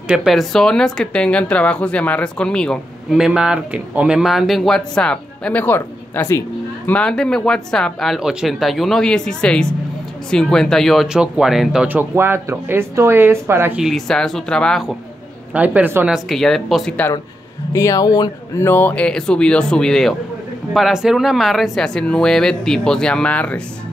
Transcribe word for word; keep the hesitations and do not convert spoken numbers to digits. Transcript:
Que personas que tengan trabajos de amarres conmigo me marquen o me manden WhatsApp. Eh, mejor, así, mándenme WhatsApp al ochenta y uno dieciséis cincuenta y ocho cuarenta y ocho cuatro. Esto es para agilizar su trabajo. Hay personas que ya depositaron y aún no he subido su video. Para hacer un amarre se hacen nueve tipos de amarres.